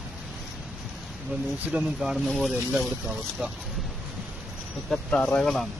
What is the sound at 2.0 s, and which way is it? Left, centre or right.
Speech, centre.